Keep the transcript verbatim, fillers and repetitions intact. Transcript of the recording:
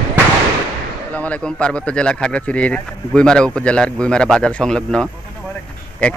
আসসালামু আলাইকুম। পার্বত্য জেলা খাগড়াছড়ির গুইমারা উপজেলার গুইমারা বাজার সংলগ্ন এক।